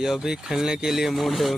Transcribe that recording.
ये अभी खेलने के लिए मूड है।